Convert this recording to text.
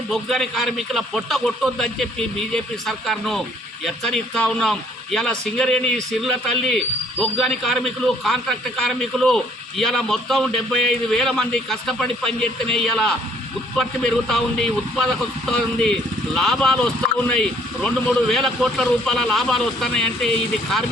బొగ్గుగని కార్మికుల పొట్ట కొట్టొద్దని చెప్పి బీజేపీ సర్కార్ను హెచ్చరిస్తా ఉన్నాం. ఇలా సింగరేణి సిర్ల తల్లి బొగ్గుగని కార్మికులు, కాంట్రాక్ట్ కార్మికులు ఇలా మొత్తం 75,000 మంది కష్టపడి పనిచేస్తేనే ఇలా ఉత్పత్తి పెరుగుతూ ఉంది, ఉత్పాదక వస్తూ ఉంది, లాభాలు వస్తూ ఉన్నాయి. 2-3 వేల కోట్ల రూపాయల లాభాలు వస్తున్నాయి అంటే ఇది కార్మిక.